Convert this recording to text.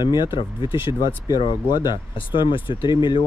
Метров 2021 года стоимостью 3